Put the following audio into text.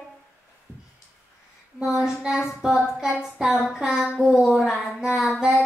Można spotkać tam kangura, nawet.